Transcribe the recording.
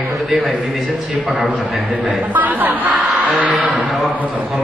เขาจะเรียกอะไร relationship ปะครับภาษาไทยเรียกอะไร ความสัมพันธ์ เออความสัมพันธ์ระหว่างคนสองคน